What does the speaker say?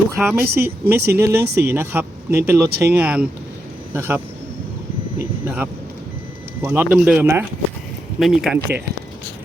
ลูกค้าไม่ซีเรียสเรื่องสีนะครับ เน้นเป็นรถใช้งาน นะครับ นี่นะครับ หัวน็อตเดิมๆนะ ไม่มีการแกะ